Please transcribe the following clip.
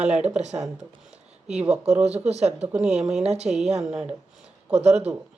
ప్రశాంత్. ఈ ఒక్కరోజుకు సర్దుకుని ఏమైనా చెయ్యి అన్నాడు. కుదరదు.